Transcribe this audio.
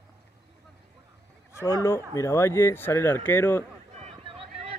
Solo Miravalle, sale el arquero.